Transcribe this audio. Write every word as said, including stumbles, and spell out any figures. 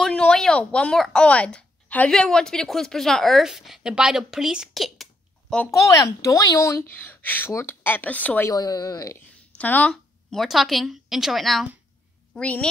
No, one more odd. Have you ever wanted to be the coolest person on earth? Then buy the police kit. Okay, I'm doing short episode. So no, more talking. Intro right now. Remix.